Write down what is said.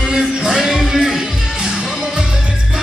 It's crazy.